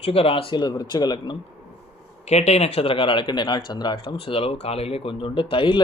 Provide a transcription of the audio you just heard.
விருச்சிக ராசி அல்லது விருச்சிக லக்னம், கேட்டை நட்சத்திரக்காரர்களுக்கு இன்றைய நாள் சந்திராஷ்டம். சிறிதளவு காலையிலே கொஞ்சோண்டு தயிரில்.